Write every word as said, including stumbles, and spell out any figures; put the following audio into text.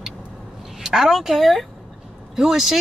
I don't care. Who is she?